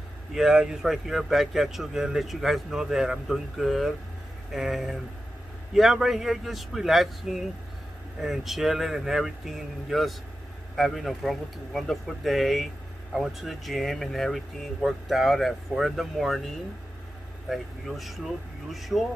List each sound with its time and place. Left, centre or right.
0.3 s speech: centre